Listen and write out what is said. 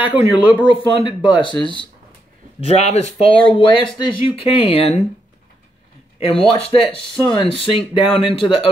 Back on your liberal funded buses, drive as far west as you can, and watch that sun sink down into the